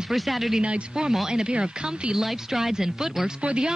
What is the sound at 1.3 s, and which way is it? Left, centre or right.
Speech, right.